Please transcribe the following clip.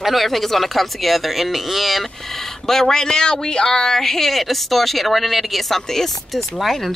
I know everything is going to come together in the end. But right now we are here at the store. She had to run in there to get something. It's this lighting.